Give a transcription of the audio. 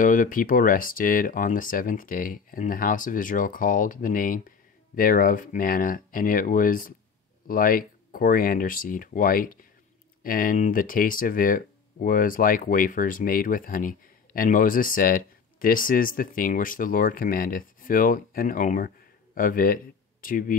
So the people rested on the seventh day, and the house of Israel called the name thereof manna, and it was like coriander seed, white, and the taste of it was like wafers made with honey. And Moses said, This is the thing which the Lord commandeth, fill an omer of it to be.